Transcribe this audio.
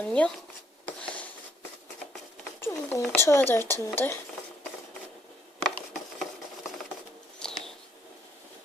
좀 뭉쳐야 될 텐데.